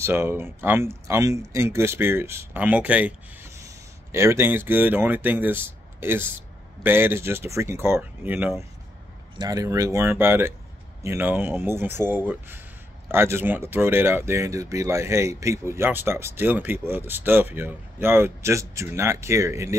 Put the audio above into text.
So I'm in good spirits. I'm okay. Everything is good. The only thing that's is bad is just the freaking car, you know. I didn't really worry about it. You know, I'm moving forward. I just want to throw that out there and just be like, hey, people, y'all stop stealing people other stuff, yo. Y'all just do not care. And